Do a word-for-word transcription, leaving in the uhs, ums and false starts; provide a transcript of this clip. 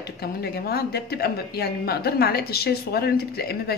الكمون يا جماعة ده بتبقى يعني مقدار معلقه الشاي الصغيرة اللي انت بتلقمي بيها.